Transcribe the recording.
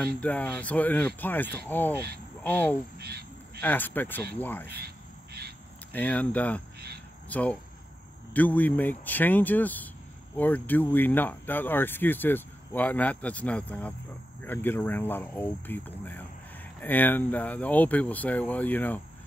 And so it applies to all aspects of life. And so do we make changes or do we not? Our excuse is, well, that's another thing. I get around a lot of old people now. And the old people say, well, you know,